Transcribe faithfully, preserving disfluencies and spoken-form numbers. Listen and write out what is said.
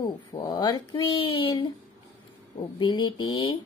For quill. ઊભી લીટી.